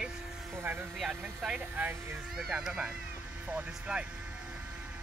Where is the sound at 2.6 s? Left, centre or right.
Centre.